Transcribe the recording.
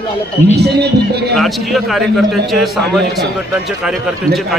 राजकीय कार्यकर्त्यांचे, सामाजिक संघटनांचे कार्यकर्त्यांचे.